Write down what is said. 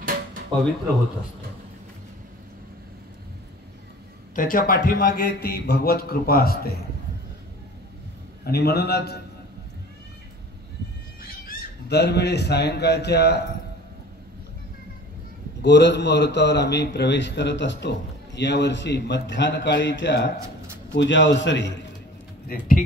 पवित्र होत असतं. त्याच्या पाठीमागे ती भगवत कृपा असते. आणि म्हणूनच दरवेळी सायंकाळच्या गोरज मुहूर्तावर आम्ही प्रवेश करत असतो. यावर्षी मध्यान्हकाळीच्या पूजा अवसरी, म्हणजे ठीक.